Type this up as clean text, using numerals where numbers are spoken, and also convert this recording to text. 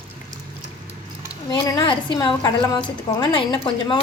வேணும்னா அரிசி மாவு, கடலை மாவு சேர்த்துக்கோங்க. நான் இன்னும் கொஞ்சமாக.